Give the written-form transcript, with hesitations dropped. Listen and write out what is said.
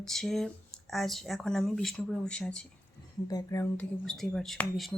হচ্ছে আজ এখন আমি বিষ্ণুপুরে বসে আছি, ব্যাকগ্রাউন্ড থেকে বুঝতেই পারছো আমি বিষ্ণু।